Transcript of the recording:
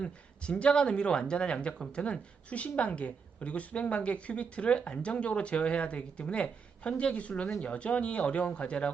진정한 의미로 완전한 양자 컴퓨터는 수십만 개 그리고 수백만 개 큐비트를 안정적으로 제어해야 되기 때문에 현재 기술로는 여전히 어려운 과제라고.